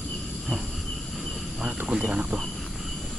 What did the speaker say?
Mana tuh kuntilanak tuh?